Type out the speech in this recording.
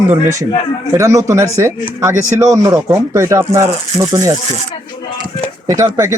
সুন্দর মেশিন, এটা নতুন আসছে, আগে ছিল অন্যরকম, তো এটা আপনার নতুনই আসছে। এটার প্যাকেজ।